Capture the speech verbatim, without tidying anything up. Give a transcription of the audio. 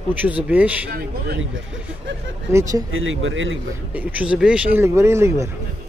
Uch yuz besh. Nechi? Ellik bir, ellik bir. Uch yuz besh ellik bir ellik bir.